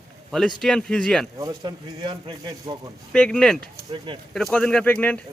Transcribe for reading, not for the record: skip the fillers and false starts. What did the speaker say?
Holstein Friesian. Holstein Friesian pregnant বকন। Pregnant. Pregnant. এটা কদিনকার pregnant?